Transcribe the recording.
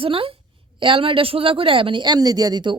না, এই আলমারিটা সোজা করে মানে এমনি দিয়া দিত।